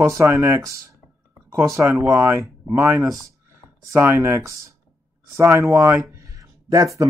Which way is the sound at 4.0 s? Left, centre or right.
Right.